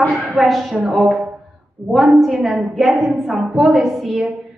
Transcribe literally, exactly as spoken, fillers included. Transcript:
Question of wanting and getting some policy.